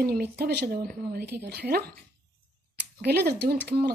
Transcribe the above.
Imikk باش ad awen-mleɣ manik iga lxir. Ɣilad rad didun kemmleɣ.